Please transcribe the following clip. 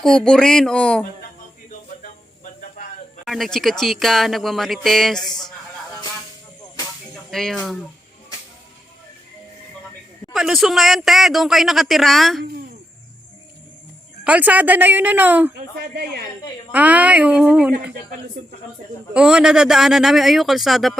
Kubo rin, oh. Nagchika-chika, nagmamarites. Ayun. Palusong na yan, te. Doon kayo nakatira. Kalsada na yun, ano? Kalsada yan. Ay, oo. Palusong pa kami sa bundok. Oo, nadadaanan namin. Ayun, kalsada.